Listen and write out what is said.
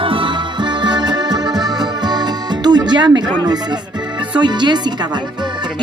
Tú ya me conoces. Soy Jessica Val.